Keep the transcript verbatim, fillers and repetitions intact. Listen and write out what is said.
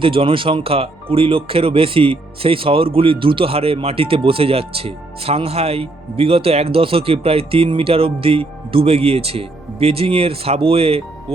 জনসংখ্যা কুড়ি লক্ষেরও বেশি, সেই শহরগুলি দ্রুত হারে মাটিতে বসে যাচ্ছে। সাংহাই বিগত এক দশকে প্রায় তিন মিটার অবধি ডুবে গিয়েছে। বেজিংয়ের সাবওয়ে।